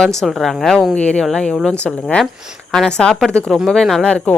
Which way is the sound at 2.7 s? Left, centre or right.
Centre.